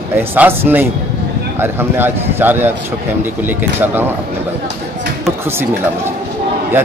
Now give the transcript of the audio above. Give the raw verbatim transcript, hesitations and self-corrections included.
एहसास नहीं हो। और हमने आज चार या छः फैमिली को लेकर चल रहा हूँ अपने बलबूते। बहुत खुशी मिला मुझे। यह।